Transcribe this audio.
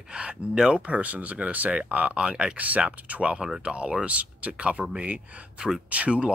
No person is going to say, I accept $1,200 to cover me through two